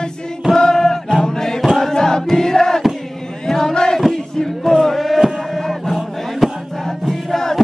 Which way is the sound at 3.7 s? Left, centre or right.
Left.